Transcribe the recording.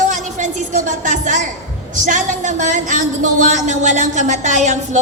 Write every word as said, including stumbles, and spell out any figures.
Ni Francisco Baltazar. Siya lang naman ang gumawa ng walang kamatayang.